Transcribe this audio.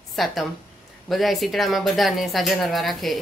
સાતમ. બધા શીતળામાં બધાને સાજા નરવા રાખે.